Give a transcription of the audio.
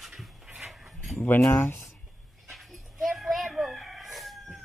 Buenas. ¡Qué huevo!